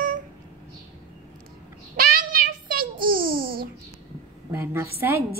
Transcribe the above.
Banafsaji. Banafsaji.